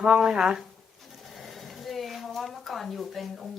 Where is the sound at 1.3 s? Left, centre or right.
Centre.